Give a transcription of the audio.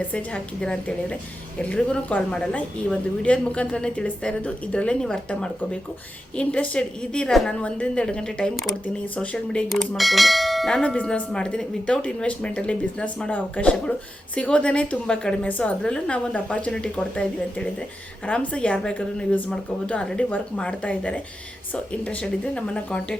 Message ಹಾಕಿದ್ದೀರಾ ಅಂತ ಹೇಳಿದರೆ ಎಲ್ರಿಗೂ ಕಾಲ್ ಮಾಡಲ್ಲ. ಈ ಒಂದು ವಿಡಿಯೋದ ಮುಖಾಂತರನೇ ತಿಳಿಸ್ತಾ ಇರೋದು. ಇದರಲ್ಲೇ ನೀವು ಅರ್ಥ ಮಾಡ್ಕೋಬೇಕು. ಇಂಟ್ರೆಸ್ಟೆಡ್ ಇದ್ದೀರಾ, ನಾನು 1ರಿಂದ 2 ಗಂಟೆ ಟೈಮ್ ಕೊಡ್ತೀನಿ. Social media use ಮಾಡಿಕೊಂಡು ನಾನು ಬಿಸ್ನೆಸ್ ಮಾಡ್ತೀನಿ. ವಿತೌಟ್ ಇನ್ವೆಸ್ಟ್ಮೆಂಟಲ್ಲಿ ಬಿಸ್ನೆಸ್ ಮಾಡೋ ಅವಕಾಶಗಳು ಸಿಗೋದೇ ತುಂಬ ಕಡಿಮೆ. ಸೊ ಅದರಲ್ಲೂ ನಾವೊಂದು ಅಪಾರ್ಚುನಿಟಿ ಕೊಡ್ತಾ ಇದ್ದೀವಿ ಅಂತ ಹೇಳಿದರೆ ಆರಾಮ್ಸೆ ಯಾರು ಬೇಕಾದ್ರೂ ಯೂಸ್ ಮಾಡ್ಕೋಬೋದು. ಆಲ್ರೆಡಿ ವರ್ಕ್ ಮಾಡ್ತಾ ಇದ್ದಾರೆ. ಸೊ ಇಂಟ್ರೆಸ್ಟೆಡ್ ಇದ್ದರೆ ನಮ್ಮನ್ನು ಕಾಂಟ್ಯಾಕ್ಟ್.